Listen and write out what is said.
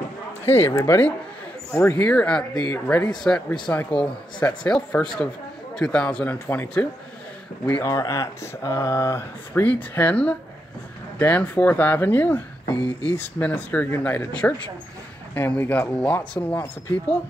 Hey everybody, we're here at the Ready, Set, Recycle Set Sale, first of 2022. We are at 310 Danforth Avenue, the Eastminster United Church, and we got lots and lots of people.